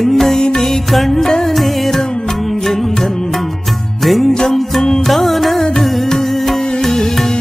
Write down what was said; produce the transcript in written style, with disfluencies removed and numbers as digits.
என்னை நீ கண்ட நேரம் எந்தன் நெஞ்சம் துண்டானது.